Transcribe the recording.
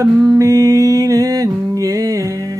Meaning, yeah.